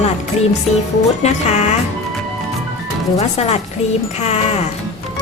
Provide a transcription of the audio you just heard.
ลัดครีมซีฟู้ดนะคะ หรือว่าสลัดครีมค่ะ